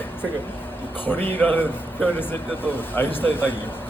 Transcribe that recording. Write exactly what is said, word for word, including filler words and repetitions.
생각 이 거리라는 표현을 쓸 때도 아인슈타인이 딱 이.